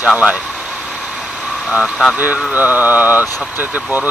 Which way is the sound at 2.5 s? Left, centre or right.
Right.